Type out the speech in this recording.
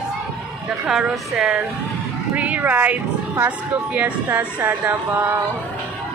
The carousel. Free rides, Pasko Fiesta sa Davao.